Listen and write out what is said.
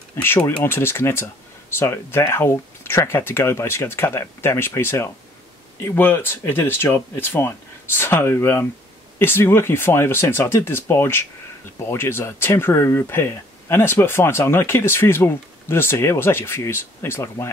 and shorted onto this connector. So that whole track had to go, basically. I had to cut that damaged piece out. It worked, it did its job, it's fine. So it's been working fine ever since. I did this bodge. This bodge is a temporary repair, and that's worked fine. So I'm going to keep this fusible resistor here. Well, it's actually a fuse. I think it's like a 1.